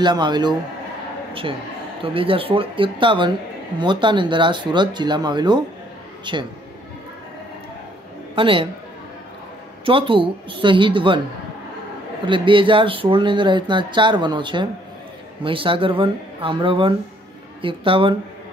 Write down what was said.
જિલ્લામાં આવેલું છે. તો 2016 એકતા વન મોતાની અંદર આ સુરત જિલ્લામાં આવેલું છે. અને ચોથું શહીદ વન, એટલે 2016ની અંદર આ રીતના ચાર વનો છે: મહીસાગર વન, આમ્રવન, એકતા વન.